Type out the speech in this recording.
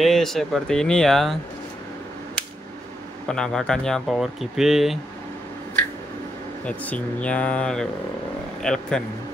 Oke, seperti ini ya penampakannya Power GB, heatsinknya elegan.